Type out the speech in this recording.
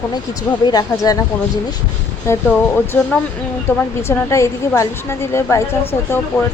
কিছুভাবেই রাখা যায় না কোনো জিনিস। তো ওর জন্য তোমার বিছানাটা এদিকে বালিশ না দিলে বাই চান্স হয়তো পড়ে।